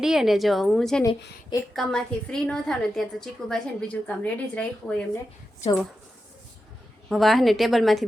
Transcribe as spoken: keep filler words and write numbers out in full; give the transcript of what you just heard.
અને જો હું છે ને એક કામમાંથી ફ્રી ન થાવ ને ત્યાં તો ચીકુભાઈ છે ને બીજું કામ રેડી જ રાખ્યું હોય એમને. જુઓ, હવે આને ટેબલમાંથી.